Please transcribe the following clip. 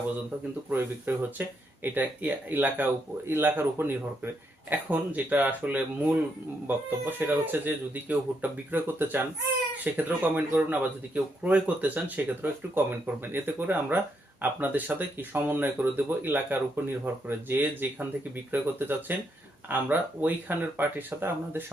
পর্যন্ত কিন্তু ক্রয় বিক্রয় হচ্ছে। এটা এলাকার উপর নির্ভর করে। এখন যেটা আসলে মূল বক্তব্য সেটা হচ্ছে যে যদি কেউ ভুট্টা বিক্রয় করতে চান সেক্ষেত্রেও কমেন্ট করবেন, আবার যদি কেউ ক্রয় করতে চান সেক্ষেত্রেও একটু কমেন্ট করবেন। এতে করে আমরা আপনাদের সাথে কি সমন্বয় করে দেবো এলাকার উপর নির্ভর করে, যে যেখান থেকে বিক্রয় করতে চাচ্ছেন আমরা ওইখানের পার্টির সাথে আপনাদের।